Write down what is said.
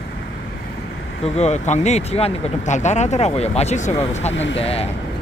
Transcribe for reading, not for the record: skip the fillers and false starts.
그거 강냉이 튀가니까 좀 달달하더라고요. 맛있어가지고 샀는데.